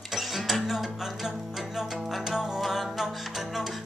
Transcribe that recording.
I know, I know, I know, I know, I know, I know.